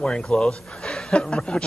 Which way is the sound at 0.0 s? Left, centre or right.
Centre.